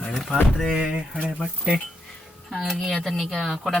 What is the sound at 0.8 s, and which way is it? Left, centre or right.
Speech, centre.